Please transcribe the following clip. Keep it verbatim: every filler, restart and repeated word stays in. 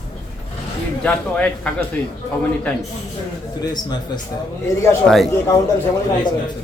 You just wait Khagrachari how many times? Today is my first time. তাই। Today is my first.